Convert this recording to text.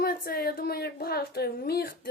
Це, я думаю, як багато хто міг.